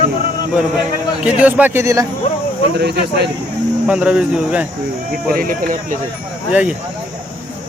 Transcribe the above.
बरोबर. किती दिवस बाकी आहे तिला? 15-20 दिवस राहिले. 15-20 दिवस काय? पहिले पण आपलेच आहेत. या की.